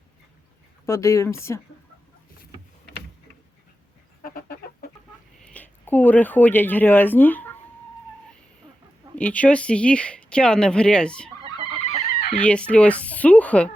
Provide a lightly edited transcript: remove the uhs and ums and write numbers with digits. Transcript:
Подивимося. Кури ходять грязні. І щось їх тяне в грязь. Якщо ось сухо,